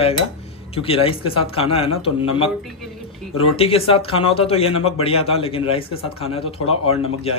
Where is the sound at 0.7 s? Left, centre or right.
Centre.